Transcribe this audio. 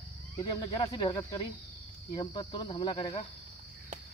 यदि हमने जरा सी भी हरकत करी ये हम पर तुरंत हमला करेगा।